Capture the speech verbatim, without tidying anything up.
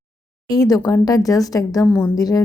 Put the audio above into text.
এই দোকানটা জাস্ট একদম মন্দিরের।